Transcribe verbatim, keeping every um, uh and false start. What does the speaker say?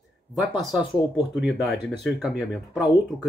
Vai passar sua oportunidade, né, seu encaminhamento para outro